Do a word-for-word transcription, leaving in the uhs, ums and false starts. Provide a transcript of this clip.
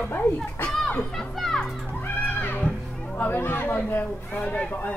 Bake. I'm only in Monday or Friday, but I.